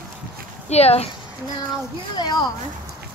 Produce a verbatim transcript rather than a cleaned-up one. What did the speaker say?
Yeah. Now, here they are.